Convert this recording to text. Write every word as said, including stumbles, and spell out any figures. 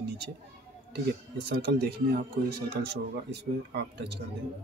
नीचे, ठीक है। ये सर्कल देखने आपको ये सर्कल शो होगा, इस पर आप टच कर दें।